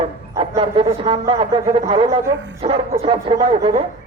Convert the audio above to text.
আপনার যদি ভালো লাগে সব সময় এভাবে।